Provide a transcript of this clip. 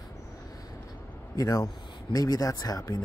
You know, maybe that's happiness.